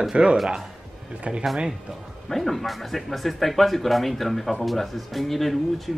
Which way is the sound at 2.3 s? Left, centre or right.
Centre.